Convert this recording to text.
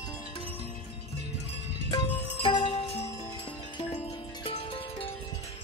(no speech)